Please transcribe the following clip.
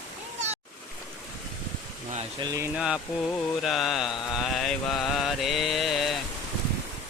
માછલીના પૂરા આવ્યા રે.